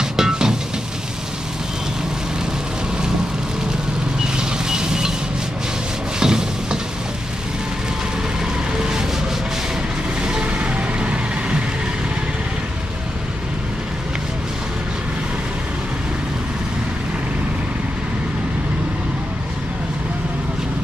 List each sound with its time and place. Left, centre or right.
0.0 s music: centre
4.2 s vehicle: centre
6.1 s rub: centre
10.4 s vehicle: right